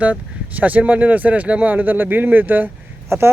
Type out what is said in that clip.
शासनमान्य nursery असल्यामुळे अनुदानाला bill मिळतं. आता.